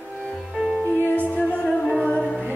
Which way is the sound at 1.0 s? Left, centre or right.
Left.